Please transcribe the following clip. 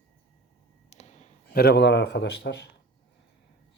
Merhabalar arkadaşlar.